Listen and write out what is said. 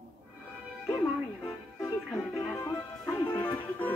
Dear Mario, please come to the castle. I have baked a cake for